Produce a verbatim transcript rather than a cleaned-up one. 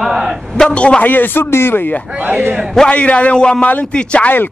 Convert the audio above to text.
Dad ubaxyo isu dhiibaya. Waxay yidhaahdeen waa maalintii jacaylka.